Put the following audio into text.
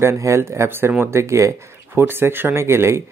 And health অ্যাপসের মধ্যে গিয়ে ফুড সেকশনে গেলেই।